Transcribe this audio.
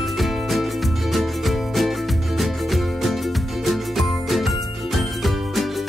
(no speech)